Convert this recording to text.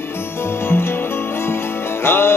And I